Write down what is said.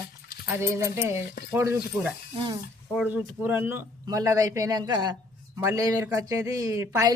అదేంటంటే కోడి జుట్టు కూర. కోడి జుట్టు కూరను మళ్ళీ అది అయిపోయినాక మళ్ళీ ఏమి వచ్చేది పాయలు.